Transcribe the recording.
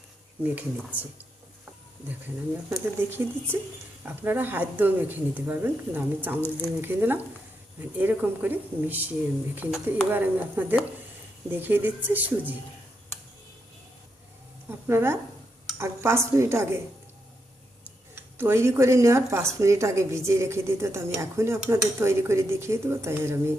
মেখে নিচ্ছি। দেখেন, আমি আপনাদের দেখিয়ে দিচ্ছি। আপনারা হাত দিয়েও মেখে নিতে পারবেন, কিন্তু আমি চামচ দিয়ে মেখে নিলাম। এরকম করে মিশিয়ে মেখে নিতে। এবার আমি আপনাদের দেখিয়ে দিচ্ছি সুজি। আপনারা আর 5 মিনিট আগে তৈরি করে নেওয়ার 5 মিনিট আগে ভিজিয়ে রেখে দিত। তো আমি এখনই আপনাদের তৈরি করে দেখিয়ে দেবো, তাই আর আমি।